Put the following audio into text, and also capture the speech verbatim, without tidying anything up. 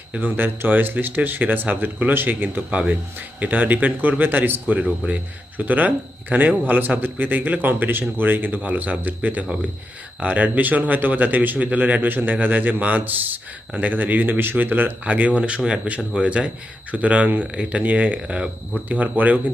এবং তার চয়েস লিস্টের সেরা সাবজেক্টগুলো সে কিন্তু পাবে। এটা ডিপেন্ড করবে তার স্কোরের উপরে। সুতরাং এখানেও ভালো সাবজেক্ট পেতে গেলে কম্পিটিশন করেই কিন্তু ভালো সাবজেক্ট পেতে হবে। আর অ্যাডমিশন হয়তো বা জাতীয় বিশ্ববিদ্যালয়ের অ্যাডমিশন দেখা যায় যে মার্চ, দেখা যায় বিভিন্ন বিশ্ববিদ্যালয়ের আগেও অনেক সময় অ্যাডমিশন হয়ে যায়। সুতরাং এটা নিয়ে ভর্তি হওয়ার পরেও কিন্তু।